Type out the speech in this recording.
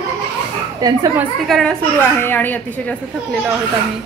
त्यांचं मस्ती करणं सुरू आहे आणि अतिशय जास्त थकलेलो आहोत आम्ही.